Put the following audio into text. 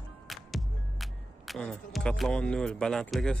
Mana kotlovan 0, balandligi.